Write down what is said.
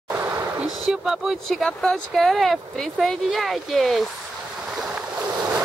Ищу попутчиков.рф, присоединяйтесь!